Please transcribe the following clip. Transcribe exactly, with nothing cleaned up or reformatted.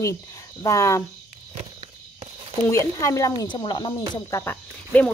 Và Phùng Nguyễn hai mươi lăm nghìn cho một lọ, năm mươi nghìn cho một cặp ạ. B một.